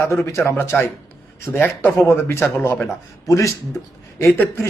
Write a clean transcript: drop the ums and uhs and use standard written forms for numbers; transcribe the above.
তাদেরও বিচার আমরা চাই। শুধু একতরফাভাবে বিচার হলে হবে না। পুলিশ এই 33